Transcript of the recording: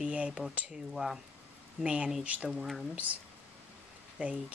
Be able to manage the worms. They